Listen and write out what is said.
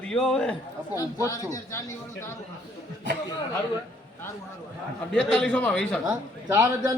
આપો, ઊભો જ છું. 4200 માં વૈશાખ. હા, 4000.